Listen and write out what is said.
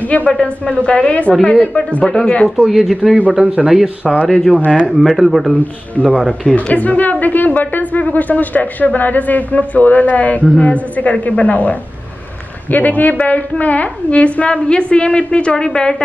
ये बटन्स में लुक आएगा। ये सब और ये बटन्स दोस्तों, ये जितने भी बटन्स है ना, ये सारे जो हैं मेटल बटन्स लगा रखे हैं इसमें भी आप देखेंगे बटन्स में भी कुछ ना कुछ टेक्सचर बना है, जैसे एक में फ्लोरल है, एक में ऐसे ऐसे करके बना हुआ है। ये देखिए, ये बेल्ट में है, ये इसमें आप ये सेम इतनी चौड़ी बेल्ट।